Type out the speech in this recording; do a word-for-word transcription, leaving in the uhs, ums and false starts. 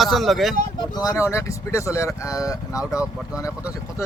আছেন লগে। বর্তমানে অনেক স্পিডে চলে আহ, নাওটা। বর্তমানে কত কত?